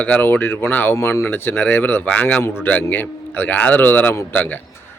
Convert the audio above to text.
காரை ஓட்டிகிட்டு போனால் அவமானம்னு நினச்சி நிறைய பேர் அதை வாங்காமல் விட்டுட்டாங்க. அதுக்கு ஆதரவு தராமல் விட்டாங்க.